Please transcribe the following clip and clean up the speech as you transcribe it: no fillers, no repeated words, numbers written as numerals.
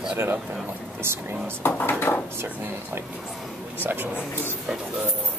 Divide it up and like the screens certain like sections of the.